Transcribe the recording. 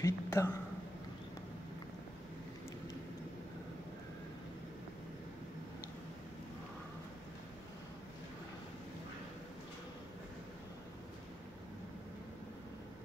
Suite.